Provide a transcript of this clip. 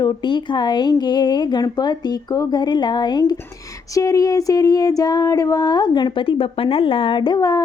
રોટી ખાએંગે, ગણપતિ કો ઘર લાએંગે. શેરીએ શેરીએ ઝાડવા, ગણપતિ બાપાના લાડવા.